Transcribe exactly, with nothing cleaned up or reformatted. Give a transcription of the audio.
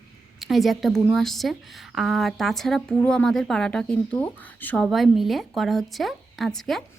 এই যে একটা বুনু আসছে। আর তাছাড়া পুরো আমাদের পাড়াটা কিন্তু সবাই মিলে করা হচ্ছে আজকে।